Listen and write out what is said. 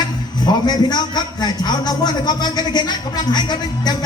พ่อแม่พี่น้องครับนะชาวนาม่วงนะครับบ้านกันเขตนะกำลังหายกันจัง